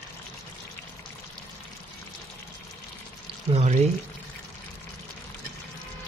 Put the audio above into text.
Ngò rí.